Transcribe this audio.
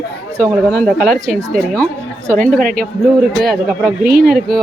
So உங்களுக்கு வந்து அந்த கலர் சேஞ்ச் தெரியும். ஸோ ரெண்டு variety of blue இருக்குது, அதுக்கப்புறம் க்ரீன் இருக்குது.